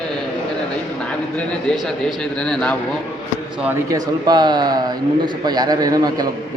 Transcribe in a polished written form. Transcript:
ಯಾಕಂದರೆ ರೈತರು ನಾವಿದ್ರೇ ದೇಶ, ದೇಶ ಇದ್ರೇ ನಾವು. ಸೊ ಅದಕ್ಕೆ ಸ್ವಲ್ಪ ಇನ್ನು ಮುಂದೆ ಸ್ವಲ್ಪ ಯಾರ್ಯಾರು ಏನೇನೋ ಕೆಲವು.